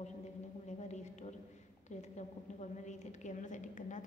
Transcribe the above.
Option देखने को मिलेगा रिस्टोर। तो जैसे कि आपको अपने फ़ोन में reset camera setting करना है।